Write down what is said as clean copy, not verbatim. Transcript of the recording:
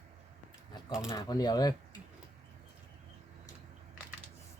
นัดกองหน้าคนเดียวเลย